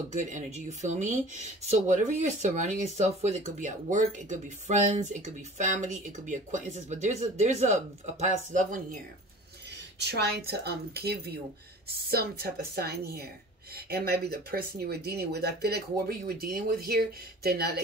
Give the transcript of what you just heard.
Good energy, you feel me? So whatever you're surrounding yourself with, it could be at work, it could be friends, it could be family, it could be acquaintances, but there's a past loved one here trying to give you some type of sign here. It might be the person you were dealing with. I feel like whoever you were dealing with here did not let